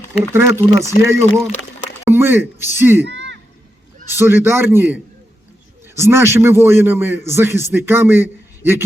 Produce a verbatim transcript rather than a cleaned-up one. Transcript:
Портрет у нас є його. Ми всі солідарні з нашими воїнами, захисниками, які.